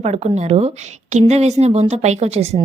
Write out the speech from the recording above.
పడుకున్నారు. కింద వేసిన బొంత పైకి వచ్చేసింది.